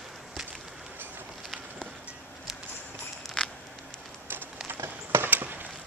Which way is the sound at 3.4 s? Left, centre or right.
Centre.